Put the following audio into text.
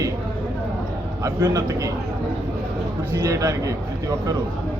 అభ్యున్నతికి కృషి చేయడానికి ప్రతి ఒక్కరూ.